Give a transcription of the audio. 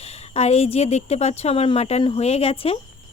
আর এই যে দেখতে পাচ্ছ আমার মাটন হয়ে গেছে।